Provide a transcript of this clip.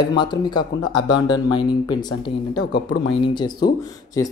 అవి మాత్రమే కాకుండా abandon mining pits అంటే ఏంటంటే ఒకప్పుడు మైనింగ్ చేస్తూ చేస్తూ.